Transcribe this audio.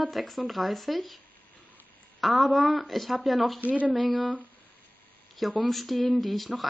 136. Aber ich habe ja noch jede Menge hier rumstehen, die ich noch